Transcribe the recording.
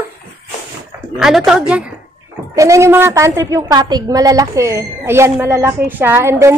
Ano tawag dyan? Tingnan nyo mga kantrip yung katig, malalaki. Ayan, malalaki siya. And then